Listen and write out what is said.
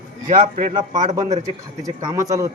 ज्या पिरियडला पाटबंधाऱ्याचे खात्याचे कामं चालू होते.